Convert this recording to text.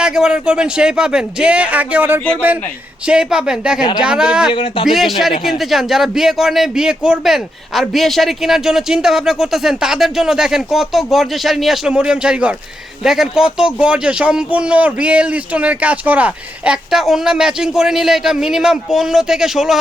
আগে অর্ডার করবেন সেই পাবেন, যে আগে অর্ডার করবেন সেই পাবেন। দেখেন, যারা বিয়ের শাড়ি কিনতে চান, যারা বিয়ে করেন, বিয়ে করবেন আর বিয়ের শাড়ি কেনার জন্য চিন্তা ভাবনা করতেছেন, তাদের জন্য দেখেন কত গর্জের শাড়ি নিয়ে আসলো মরিয়ম শাড়িঘর। দেখেন কত গর্জে, সম্পূর্ণ রিয়েল স্টোনের কাজ করা। একটা ওড়না ম্যাচিং করে নিলে এটা মিনিমাম 15 থেকে 16।